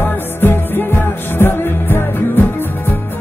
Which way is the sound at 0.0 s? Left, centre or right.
Left.